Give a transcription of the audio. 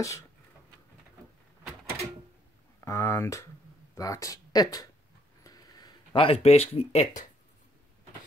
And that's it. That is basically it.